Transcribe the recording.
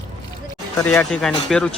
तर या ठिकाणी पेरूची.